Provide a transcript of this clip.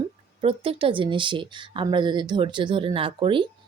প্রত্যেকটা জিনিসই আমরা যদি ধৈর্য ধরে না করি।